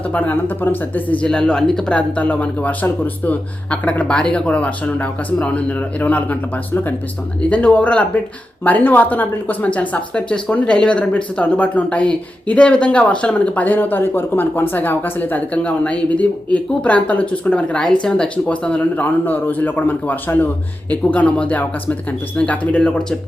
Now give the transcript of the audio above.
పాటు అనంతపురం, సత్యసాయి జిల్లాల్లో అనేక ప్రాంతాల్లో మనకి వర్షాలు కురుస్తూ అక్కడక్కడ భారీగా కూడా వర్షాలు ఉండే అవకాశం రానున్న 24 గంటల పరిస్థితుల్లో కనిపిస్తుంది. ఇదండి ఓవరాల్ అప్డేట్. మరిన్ని వాతావరణ అప్డేట్ కోసం మన ఛానల్ సబ్స్క్రైబ్ చేసుకోండి. Daily weather updates అయితే అందుబాటులో ఉంటాయి. ఇదే విధంగా వర్షాలు మనకి 15వ తారీఖు వరకు మనకు కొనసాగే అవకాశాలు అయితే అధికంగా ఉన్నాయి. ఇది ఎక్కువ ప్రాంతాల్లో చూసుకుంటే మనకి రాయలసీమ, దక్షిణ కోస్తాంధ్రలో రానున్న రోజుల్లో కూడా మనకి వర్షాలు ఎక్కువగా నమోదయ్యే అవకాశం అయితే కనిపిస్తుంది. గత వీడియోలో కూడా.